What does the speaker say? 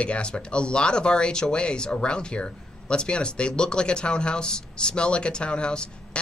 Aspect. A lot of our HOAs around here, let's be honest, they look like a townhouse, smell like a townhouse,